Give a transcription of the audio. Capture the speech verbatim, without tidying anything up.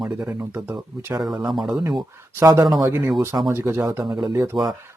ಮಾಡಿದ್ದಾರೆ ಅನ್ನುವಂಥದ್ದು ವಿಚಾರಗಳೆಲ್ಲ ಮಾಡೋದು ನೀವು ಸಾಧಾರಣವಾಗಿ ನೀವು ಸಾಮಾಜಿಕ ಜಾಲತಾಣಗಳಲ್ಲಿ ಅಥವಾ.